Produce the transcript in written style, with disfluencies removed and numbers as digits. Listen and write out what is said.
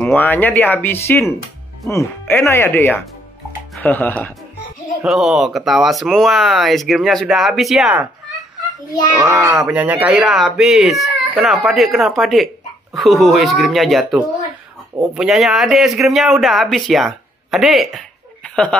Semuanya dihabisin. Enak ya, Dek ya? Oh, ketawa semua. Es krimnya sudah habis ya? Iya. Wah, punyanya Kaira habis. Kenapa, Dek? Kenapa, Dek? Es krimnya jatuh. Oh, punyanya Adek es krimnya udah habis ya? Adek.